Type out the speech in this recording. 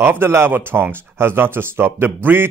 of the lava tongues has not stopped. Debris